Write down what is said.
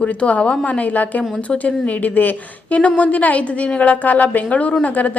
ಕುರಿತು ಹವಾಮಾನ ಇಲಾಖೆ ಮುನ್ಸೂಚನೆ ನೀಡಿದೆ. ಇನ್ನು ಮುಂದಿನ 5 ದಿನಗಳ ಕಾಲ ಬೆಂಗಳೂರು ನಗರದಲ್ಲಿ.